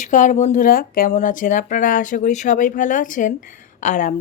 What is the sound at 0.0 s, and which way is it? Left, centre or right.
A woman's voice, left.